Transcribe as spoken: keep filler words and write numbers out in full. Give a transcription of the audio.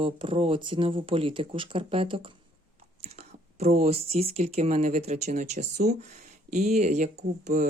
Про цінову політику шкарпеток, про ось ці, скільки в мене витрачено часу і яку б.